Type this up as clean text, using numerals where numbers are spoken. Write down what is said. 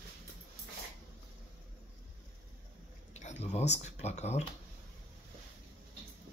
هاد ال vasque placard.